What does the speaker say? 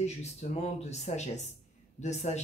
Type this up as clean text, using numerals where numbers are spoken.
Justement de sagesse.